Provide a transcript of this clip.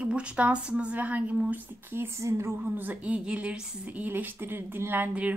Burçtansınız ve hangi musiki sizin ruhunuza iyi gelir, sizi iyileştirir, dinlendirir.